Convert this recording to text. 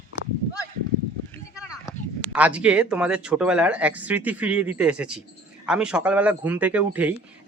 আজকে তোমাদের ছোটবেলার এক স্মৃতি ফিরিয়ে দিতে এসেছি। আমি সকালবেলা ঘুম থেকে উঠেই।